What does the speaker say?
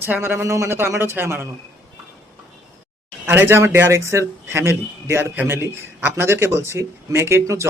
ছায়া মারানো মানে তো আমারও ছায়া মারানো। আর এই যে আমার ডেয়ার এক্সের family, dare family, আপনাদেরকে বলছি, মেয়েকে একটু।